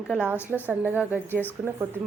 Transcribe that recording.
ఇంకా లాస్ట్లో సన్నగా కట్ చేసుకున్న కొత్తిమీర.